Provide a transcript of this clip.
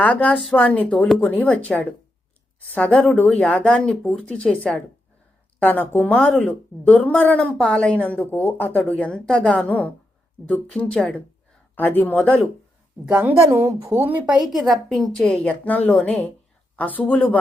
యాగాశ్వాన్ని తోలుకుని వచ్చాడు. సగరుడు యాగాన్ని పూర్తి చేశాడు. తన కుమారులు దుర్మరణం పాలైనందుకు అతడు ఎంతగానో దుఃఖించాడు. అది మొదలు గంగను భూమిపైకి రప్పించే యత్నంలోనే అసువులు.